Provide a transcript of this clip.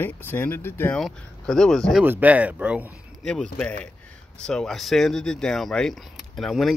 Sanded it down because it was bad, bro. It was bad. So I sanded it down, right? And I went and